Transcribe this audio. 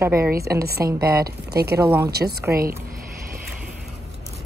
Strawberries in the same bed. They get along just great.